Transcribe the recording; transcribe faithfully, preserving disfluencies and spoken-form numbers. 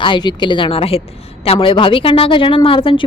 आयोजित केले जाणार आहेत. त्यामुळे भाविकांना गजानन महाराजांची.